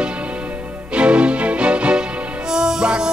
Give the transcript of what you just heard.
Rock.